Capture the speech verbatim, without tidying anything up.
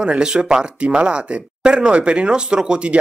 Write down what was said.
nelle sue parti malate. Per noi, per il nostro quotidiano,